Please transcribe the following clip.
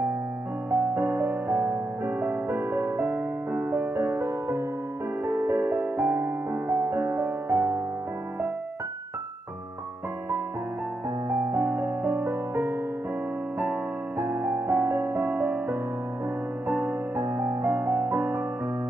(no speech)